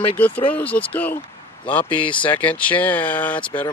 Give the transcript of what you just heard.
Make good throws. Let's go. Lumpy, second chance. Better.